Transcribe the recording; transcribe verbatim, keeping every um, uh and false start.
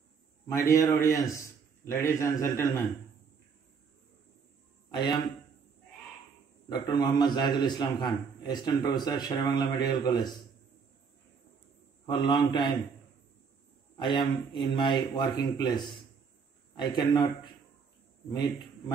My dear audience, ladies and gentlemen, I am Doctor Muhammad Zahidul Islam Khan, Assistant Professor, Sher-e-Bangla Medical College. For a long time, I am in my working place. I cannot meet my